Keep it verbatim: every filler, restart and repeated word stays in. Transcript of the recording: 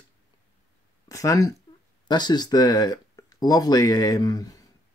Thin. This is the lovely um,